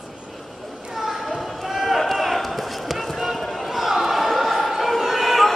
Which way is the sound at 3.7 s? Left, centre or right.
Centre.